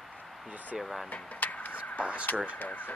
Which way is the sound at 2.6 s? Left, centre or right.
Left.